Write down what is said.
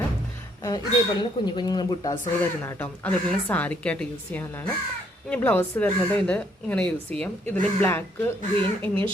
ഇതേപോലെ തന്നെ കുഞ്ഞു കുഞ്ഞു ബുട്ടാസുകൾ വരുന്ന കേട്ടോ. അതുപോലെ തന്നെ സാരിക്കായിട്ട് യൂസ് ചെയ്യാവുന്നതാണ്. ഇനി ബ്ലൗസ് വരുന്നത് ഇത് ഇങ്ങനെ യൂസ് ചെയ്യാം. ഇതിന് ബ്ലാക്ക്, ഗ്രീൻ എന്നീ.